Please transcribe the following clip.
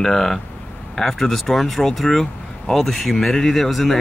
And after the storms rolled through, all the humidity that was in the